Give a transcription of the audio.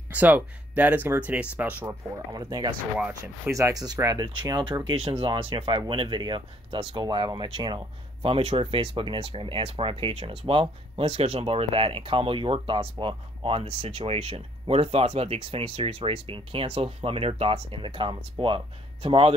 So that is going to be today's special report. I want to thank you guys for watching. Please like, subscribe to the channel, notifications on, so you know if I win a video, it does go live on my channel. Follow me on Twitter, Facebook, and Instagram, and support my Patreon as well. Links description below that, and comment your thoughts below on the situation. What are thoughts about the Xfinity Series race being canceled? Let me know your thoughts in the comments below. Tomorrow,